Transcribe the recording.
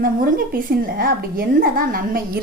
இந்த முருங்கை பிசினில் அப்படி என்ன தான் நன்மை?